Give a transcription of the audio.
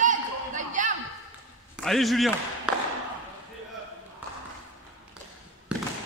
Allez Julien.